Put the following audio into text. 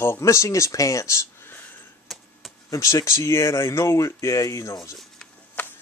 Hulk missing his pants. I'm sexy and I know it. Yeah, he knows it.